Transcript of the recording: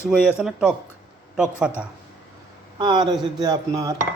আছে না, টক টক পাতা, আর হচ্ছে যে আপনার।